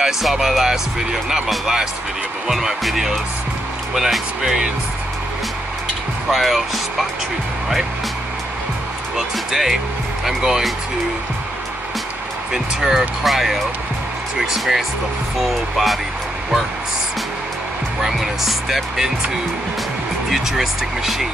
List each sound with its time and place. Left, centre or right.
0.0 s speech: centre
6.3 s speech: centre
9.1 s speech: centre
12.5 s speech: centre
18.0 s speech: centre
20.2 s speech: centre